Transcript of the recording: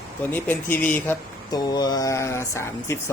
ตัวนี้เป็นทีวีครับตัว 32